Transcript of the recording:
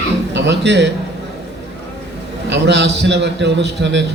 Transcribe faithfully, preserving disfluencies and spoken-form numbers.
আমাকে আমরা আসছিলাম একটা অনুষ্ঠানে।